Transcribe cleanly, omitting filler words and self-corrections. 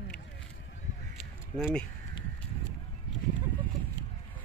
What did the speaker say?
Nami.